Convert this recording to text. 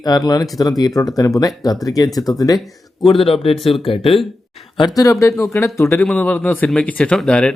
6-ലാണ് ചിത്രം തിയേറ്ററോട്ട് തന്നെ പോകുന്നത്. കാത്തിരിക്കാൻ ചിത്രത്തിന്റെ കൂടുതൽ അപ്ഡേറ്റ്സുകൾക്കായിട്ട്. അടുത്തൊരു അപ്ഡേറ്റ് നോക്കുകയാണെങ്കിൽ തുടരുമെന്ന് പറയുന്ന സിനിമയ്ക്ക് ശേഷം.